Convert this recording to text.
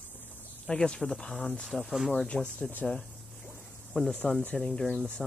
I guess for the pond stuff, I'm more adjusted to when the sun's hitting during the summer.